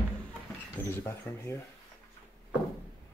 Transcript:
There is a bathroom here.